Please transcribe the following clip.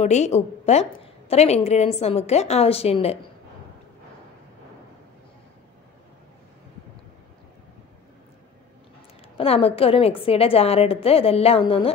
പൊടി, ഉപ്പ്, ഇത്രയും ഇൻഗ്രീഡിയൻസ് നമുക്ക് ആവശ്യമുണ്ട്. അപ്പോൾ നമുക്ക് ഒരു മിക്സിയുടെ ജാറെടുത്ത് ഇതെല്ലാം ഒന്നൊന്ന്